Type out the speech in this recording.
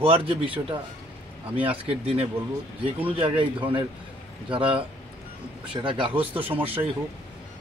হওয়ার যে বিষয়টা আমি আজকের দিনে বলবো, যে কোনো জায়গায় এই ধরনের যারা, সেটা গার্হস্থ্য সমস্যাই হোক।